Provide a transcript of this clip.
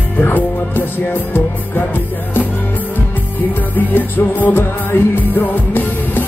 Έχω αδειάσει από καρδιά, είναι αδιέξοδα οι δρόμοι.